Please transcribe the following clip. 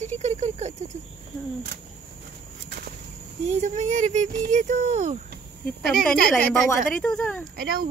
Dekat, dekat, dekat tu tu. Eh, sebenarnya ada baby dia tu. Hitam kan dia lah yang bawa tadi tu, Zah. Ada.